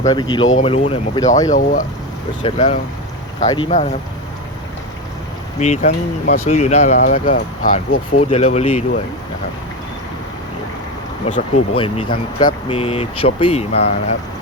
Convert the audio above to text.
ได้ไปกี่โลก็ไม่รู้เนี่ยหมดไป100 โลอะเสร็จแล้วขายดีมากนะครับ มีทั้งมาซื้ออยู่หน้าร้านแล้วก็ผ่านพวก food delivery ด้วยนะครับ เมื่อสักครู่ผมก็เห็นมีทาง Grab มี Shopee มานะครับ